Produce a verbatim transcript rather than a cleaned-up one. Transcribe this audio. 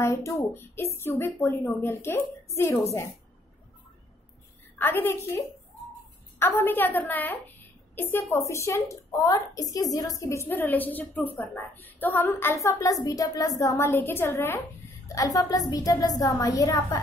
By two इस cubic polynomial के zeros हैं। आगे देखिए, अब हमें क्या करना है, इसके कोफिशिएंट और इसके जीरोस के बीच में रिलेशनशिप प्रूफ करना है। तो हम alpha plus beta plus gamma लेके चल रहे हैं, तो alpha plus beta plus gamma, ये रहा आपका।